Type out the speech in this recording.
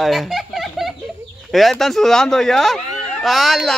Ya están sudando ya. ¡Hala!